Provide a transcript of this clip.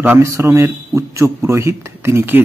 রামেশ্বরমের উচ্চ পুরোহিত তিনি কে